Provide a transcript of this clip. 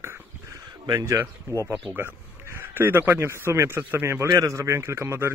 Będzie łopapugach. Czyli dokładnie w sumie przedstawiłem woliery, zrobiłem kilka